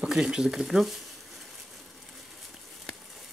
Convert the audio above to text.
Покрепче закреплю.